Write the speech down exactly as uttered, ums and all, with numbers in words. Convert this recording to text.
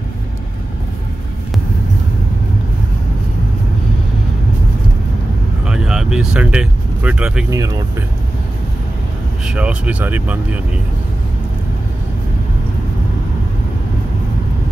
हाँ, यहाँ भी संडे कोई ट्रैफिक नहीं है रोड पे, शॉप्स भी सारी बंद ही होनी है।